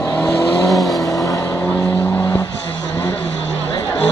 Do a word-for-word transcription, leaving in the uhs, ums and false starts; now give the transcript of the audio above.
(no speech)